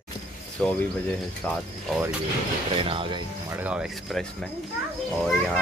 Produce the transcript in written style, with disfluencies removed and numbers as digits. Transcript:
सो अभी बजे है 7 और ये ट्रेन आ गई मडगांव एक्सप्रेस में। और यहाँ।